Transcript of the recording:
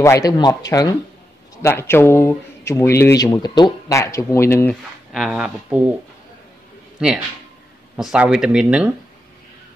វាយទៅម៉ត់ឆឹងដាក់ចូលជាមួយលឿយជាមួយកន្ទក់ដាក់ជាមួយនឹងអាពពួកនេះម្សៅវីតាមីនហ្នឹង។